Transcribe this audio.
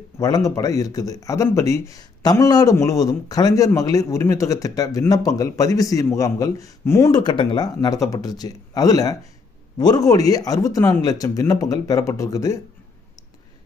வழங்கப்பட இருக்குது. அதன்படி தமிழ்நாடு முழுவதும் கலைஞர் மகளிர் உரிமைத்தொகை திட்ட விண்ணப்பங்கள் பதிவு செய்யும் முகாம்கள் 3 கட்டங்களாக நடத்தப்பட்டுருச்சு. அதில் 1,64,00,000 விண்ணப்பங்கள் பெறப்பட்டிருக்குது.